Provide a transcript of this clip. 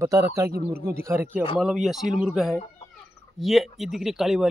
बता रखा है कि मुर्गियों दिखा रखी है। मान लो ये असील मुर्गा है, ये दिख रही काली वाली।